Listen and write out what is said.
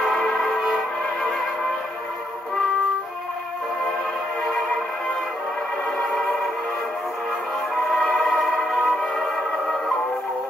(no speech)